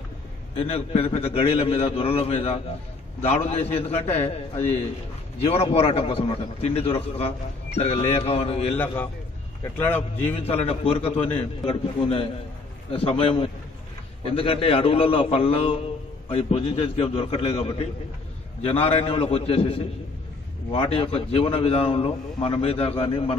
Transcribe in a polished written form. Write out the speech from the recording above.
ఎన్నో పెద్ద పెద్ద గడీల మీద, దొరల మీద దాడులు చేసి, ఎందుకంటే అది జీవన పోరాటం కోసం అన్నమాట. తిండి దొరకక, సరిగా లేక, వెళ్ళక, ఎట్లా జీవించాలనే కోరికతోనే గడుపుకునే సమయము. ఎందుకంటే అడవులలో పళ్ళు అవి భుజించేందుకు ఏం దొరకట్లేదు కాబట్టి జనారణ్యంలోకి వచ్చేసేసి వాటి యొక్క జీవన విధానంలో మన మీద కానీ మన.